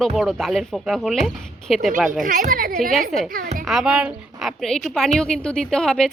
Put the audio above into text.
বড় তালের ফোকরা হলে খেতে পারবেন, ঠিক আছে? আবার আপনি একটু পানিও কিন্তু দিতে হবে।